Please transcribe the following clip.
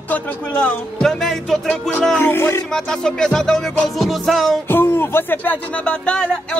Tô tranquilão. Também tô tranquilão, vou te matar, sou pesadão igual Zuluzão. Você perde na batalha, é o